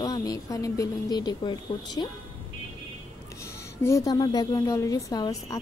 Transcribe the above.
আমি এখানে বেলুন দিয়ে ডেকোরেট করছি, যেহেতু আমার ব্যাকগ্রাউন্ডে অলরেডি ফ্লাওয়ার্স।